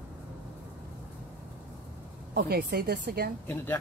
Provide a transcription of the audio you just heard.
Okay, say this again. In a